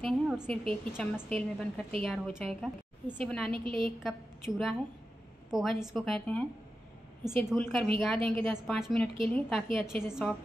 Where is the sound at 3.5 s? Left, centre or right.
Centre.